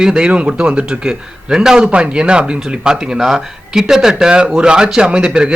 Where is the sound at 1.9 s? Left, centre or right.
Right.